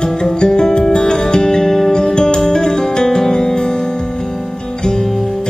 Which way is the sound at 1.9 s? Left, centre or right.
Left.